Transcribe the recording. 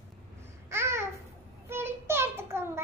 Field எடுத்துக்கோங்க.